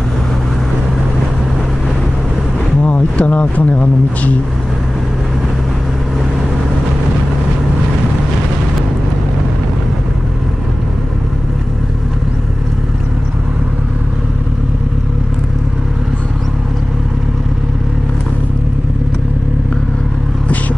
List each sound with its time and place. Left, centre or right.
2.8 s speech: left